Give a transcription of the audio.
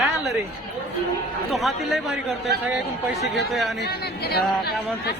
काय आणलं रे? तो हाती लय भारी करतोय, सगळ्याकडून पैसे घेतोय आणि काय म्हणतो.